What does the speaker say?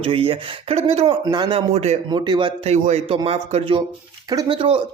જોઈએ. ખેડૂત મિત્રો, નાના મોઢે મોટી વાત થઈ હોય તો માફ કરજો. ખેડૂત મિત્રો.